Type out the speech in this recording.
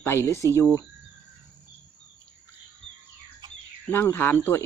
ไปหรือสิอยู่ นั่งถามตัว